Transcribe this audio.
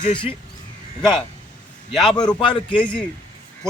చేసి ఇక 50 రూపాయలు కేజీ.